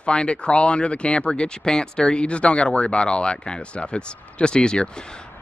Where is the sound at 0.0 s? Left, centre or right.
Left.